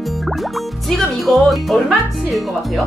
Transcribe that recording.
지금 이거 얼마치일 것 같아요?